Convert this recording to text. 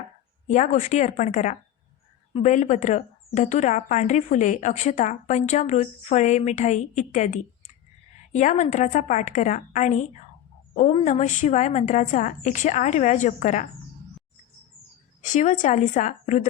या गोष्टी अर्पण करा. बेलपत्र, धतुरा, पांढरी फुले, अक्षता, पंचामृत, फळे, मिठाई इत्यादी. या मंत्राचा पाठ करा आणि ओम नमः शिवाय मंत्राचा 108 वेळा जप करा. शिवचालिसा, रुद्र.